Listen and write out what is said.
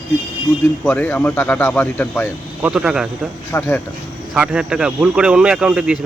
দুদিন পরে আমার টাকাটা আবার রিটার্ন পাই আমি। কত টাকা সেটা? 60,000 টাকা। 60,000 টাকা ভুল করে অন্য অ্যাকাউন্টে দিয়েছিলেন।